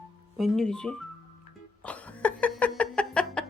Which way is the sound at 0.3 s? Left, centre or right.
Centre.